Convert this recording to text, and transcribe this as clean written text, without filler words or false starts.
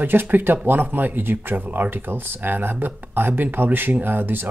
I just picked up one of my Egypt travel articles, and I have been publishing these